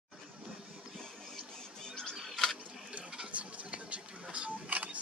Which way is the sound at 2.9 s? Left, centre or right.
Right.